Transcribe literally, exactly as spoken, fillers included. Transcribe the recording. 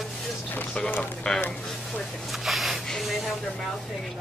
Just too slow Looks like I have on the go fangs. for clipping. When they have their mouth hanging.